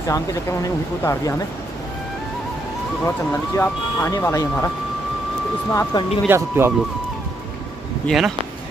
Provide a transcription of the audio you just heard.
जाम के चक्कर में उन्होंने वहीं पर उतार दिया हमें, तो थोड़ा चलना भी चाहिए। आप आने वाला ही हमारा, तो इसमें आप कंडी में भी जा सकते हो आप लोग, ये है ना।